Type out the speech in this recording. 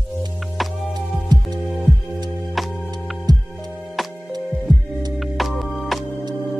(no speech)